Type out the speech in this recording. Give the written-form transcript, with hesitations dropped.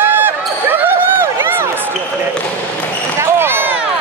See a steal for that. Oh!